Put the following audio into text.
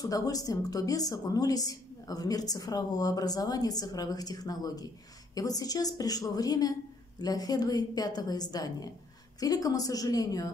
С удовольствием, кто без, окунулись в мир цифрового образования, цифровых технологий. И вот сейчас пришло время для Headway пятого издания. К великому сожалению,